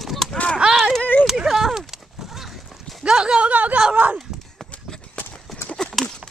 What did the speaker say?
Ah, here you go. Go, go, go, go, run.